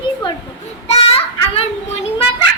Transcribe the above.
কি করবো? তাও আমার মণিমাটা।